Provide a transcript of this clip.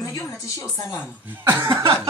Unajua mnatishia usalama.